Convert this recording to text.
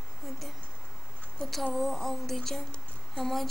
Hadi. Bu tavuğu avlayacağım. Ama.